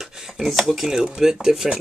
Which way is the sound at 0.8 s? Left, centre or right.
Centre.